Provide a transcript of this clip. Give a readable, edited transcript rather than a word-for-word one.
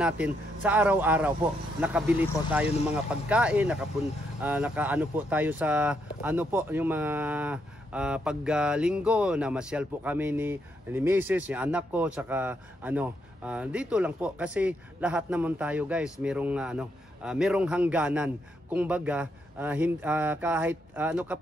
Natin sa araw-araw po. Nakabili po tayo ng mga pagkain, naka ano po tayo sa ano po yung mga paglinggo na masyal po kami ni Mrs., yung anak ko, saka ano dito lang po kasi lahat naman tayo, guys, merong hangganan. Kung baga kahit ano ka.